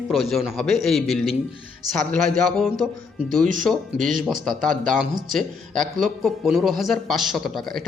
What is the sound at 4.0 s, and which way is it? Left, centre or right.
Speech, right.